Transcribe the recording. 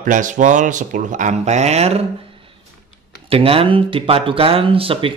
15 volt 10 ampere dengan dipadukan speaker.